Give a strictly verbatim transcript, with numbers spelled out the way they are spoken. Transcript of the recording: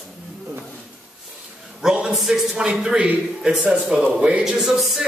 Romans six twenty-three, it says, for the wages of sin